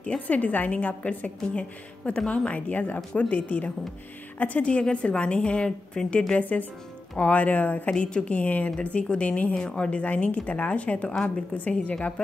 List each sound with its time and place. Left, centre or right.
0.0 s a woman's voice: left
11.7 s a woman's voice: centre